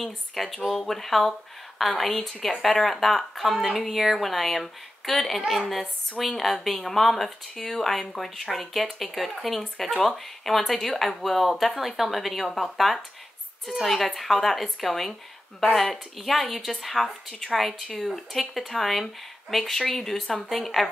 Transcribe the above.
Schedule would help. I need to get better at that come the new year when I am good and in the swing of being a mom of two. I am going to try to get a good cleaning schedule, and once I do, I will definitely film a video about that to tell you guys how that is going. But yeah, you just have to try to take the time, make sure you do something.